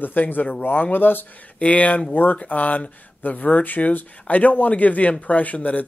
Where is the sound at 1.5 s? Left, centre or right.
Left.